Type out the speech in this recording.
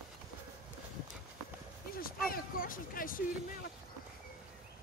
Niet zo springen, Kors, dan krijg je zure melk.